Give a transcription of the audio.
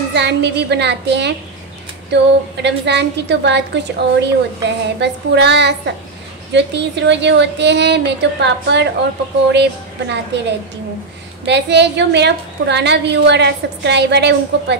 रमज़ान में भी बनाते हैं, तो रमज़ान की तो बात कुछ और ही होता है। बस पूरा जो 30 रोज़े होते हैं मैं तो पापड़ और पकौड़े बनाते रहती हूँ। वैसे जो मेरा पुराना व्यूअर और सब्सक्राइबर है उनको पता।